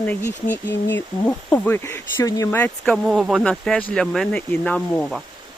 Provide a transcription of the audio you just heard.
Їхні іні мови, що німецька мова, вона теж для мене іна мова.